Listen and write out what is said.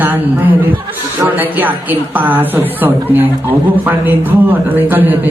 แม่นี่ วันนั้นอยากกินปลาสดๆไง อ๋อพวกปลานิลทอดอะไร ก็เลยไป